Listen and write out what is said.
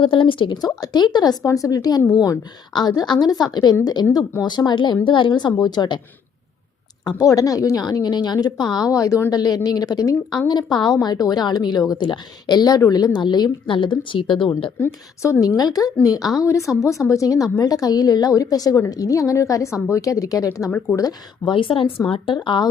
ലോകത്തുള്ള mistake. So take the responsibility and move on. അത് അങ്ങനെ ഇപ്പം എന്തും മോശമായിട്ടുള്ള എന്ത് കാര്യങ്ങളും സംഭവിച്ചോട്ടെ, അപ്പോൾ ഉടനെ അയ്യോ ഞാനിങ്ങനെ, ഞാനൊരു പാവമായതുകൊണ്ടല്ലേ എന്നെ ഇങ്ങനെ പറ്റി. അങ്ങനെ പാവമായിട്ട് ഒരാളും ഈ ലോകത്തില്ല. എല്ലാവരുടെ ഉള്ളിലും നല്ലതും ചീത്തതും ഉണ്ട്. സോ നിങ്ങൾക്ക് ആ ഒരു സംഭവം സംഭവിച്ചെങ്കിൽ നമ്മളുടെ കയ്യിലുള്ള ഒരു പെശകുണ്ട്. ഇനി അങ്ങനെ ഒരു കാര്യം സംഭവിക്കാതിരിക്കാനായിട്ട് നമ്മൾ കൂടുതൽ wiser and smarter.